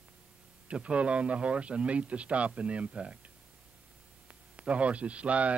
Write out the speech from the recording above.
to pull on the horse and meet the stopping impact. The horses slide.